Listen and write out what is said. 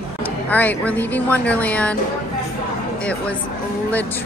All right, we're leaving Wonderland. It was literally